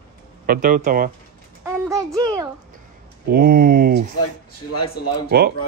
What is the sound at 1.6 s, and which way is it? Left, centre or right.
Speech, centre.